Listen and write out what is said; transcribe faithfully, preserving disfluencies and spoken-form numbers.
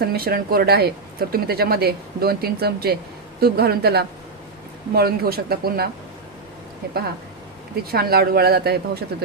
मिश्रण कोरडं आहे तर तुम्ही त्याच्यामध्ये दोन तीन चमचे तूप घालून त्याला मळून घेऊ शकता पुन्हा. हे पहा, किती छान लाडू वळला जात आहे, पाहू शकता.